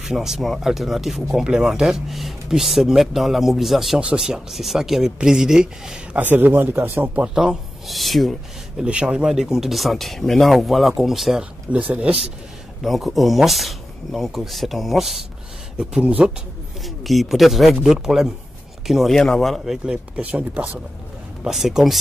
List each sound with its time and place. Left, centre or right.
0.0 s speech: centre
6.2 s speech: right
7.3 s speech: centre
8.8 s speech: centre
11.7 s speech: centre
12.8 s speech: centre
15.8 s speech: centre
16.8 s speech: centre
20.2 s speech: centre
21.5 s speech: centre